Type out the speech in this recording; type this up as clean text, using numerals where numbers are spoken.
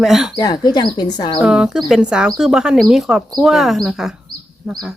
แม่ จ้าคือจังเป็นสาว เออคือเป็นสาวคือบ่ทันได้มีครอบครัวนะคะ